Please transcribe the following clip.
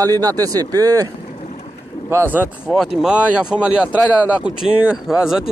Ali na TCP, vazante forte demais, já fomos ali atrás da Cutinga, vazante.